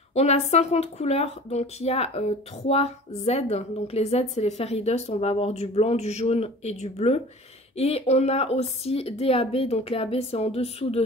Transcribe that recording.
On a 50 couleurs, donc il y a 3 Z. Donc les Z, c'est les Fairy Dust. On va avoir du blanc, du jaune et du bleu. Et on a aussi des AB, donc les AB c'est en dessous de